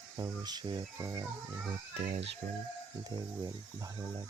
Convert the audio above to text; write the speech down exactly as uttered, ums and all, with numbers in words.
অবশ্যই আপনারা ঘুরতে আসবেন, দেখবেন, ভালো লাগবে।